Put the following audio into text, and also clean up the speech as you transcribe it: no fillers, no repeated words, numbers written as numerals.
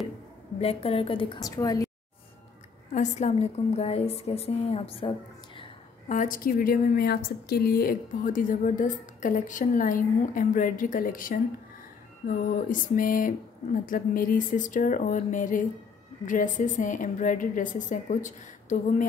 Black colour का दिखा वाली। अस्सलाम वालेकुम गाइस, कैसे हैं आप सब। आज की वीडियो में मैं आप सबके लिए एक बहुत ही ज़बरदस्त कलेक्शन लाई हूँ, एम्ब्रॉयडरी कलेक्शन। तो इसमें मतलब मेरी सिस्टर और मेरे ड्रेसेस हैं, एम्ब्रॉयडरी ड्रेसेस हैं कुछ, तो वो मैं।